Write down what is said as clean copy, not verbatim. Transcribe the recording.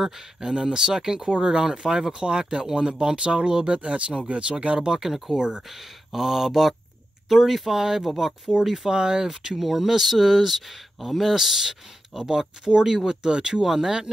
And then the second quarter down at 5 o'clock, that one that bumps out a little bit, that's no good. So I got a buck and a quarter. A buck 35, a buck 45, two more misses, a miss, a buck 40 with the two on that.